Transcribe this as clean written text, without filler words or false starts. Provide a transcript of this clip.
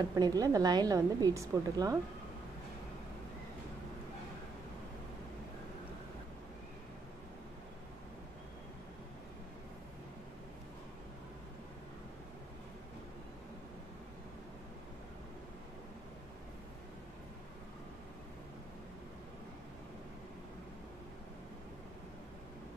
Cut பண்ணிருக்கலாம். இந்த லைனில் வந்து பீட்ஸ் போட்டுக்கலாம்.